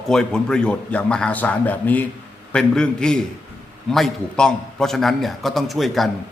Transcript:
โกยผลประโยชน์อย่างมหาศาลแบบนี้เป็นเรื่องที่ ไม่ถูกต้อง เพราะฉะนั้นเนี่ยก็ต้องช่วยกัน